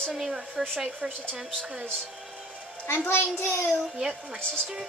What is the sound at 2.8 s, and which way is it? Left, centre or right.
Speech, left.